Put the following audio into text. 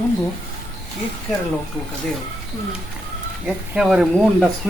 সুন্দর, একেবারে লোক লোকা দেও, একেবারে মনটা।